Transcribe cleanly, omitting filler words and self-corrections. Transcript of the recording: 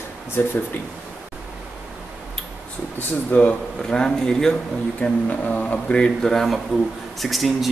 Z50. So this is the RAM area. You can upgrade the RAM up to 16 GB.